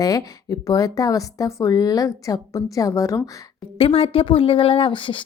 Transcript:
ഇപ്പോഴത്തെ അവസ്ഥ ഫുള്ള് ചപ്പും ചവറും വെട്ടിമാറ്റിയ പുല്ലുകളുടെ അവശിഷ്ട.